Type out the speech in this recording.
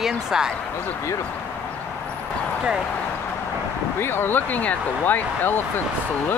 Inside. Those are beautiful. Okay. We are looking at the White Elephant Saloon.